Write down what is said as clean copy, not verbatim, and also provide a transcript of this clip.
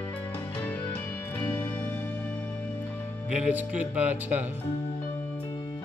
Then it's goodbye time.